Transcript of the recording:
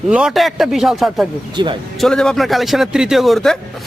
লটে একটা বিশাল ছাড় থাকবে। জি ভাই। চলে যাবো আপনার কালেকশনের তৃতীয় গরুতে।